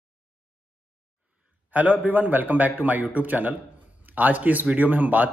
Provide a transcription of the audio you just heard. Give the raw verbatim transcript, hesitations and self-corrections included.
Hello everyone, welcome back to my YouTube channel. आज की इस वीडियो में हम बात